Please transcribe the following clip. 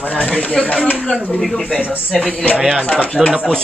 100 yan lang. 50 pesos. Sa 7-Eleven. Ayan, tatlo na po.